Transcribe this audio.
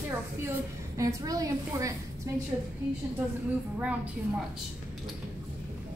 Sterile field, and it's really important to make sure the patient doesn't move around too much.